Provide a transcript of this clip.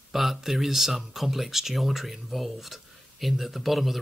But there is some complex geometry involved in that the bottom of the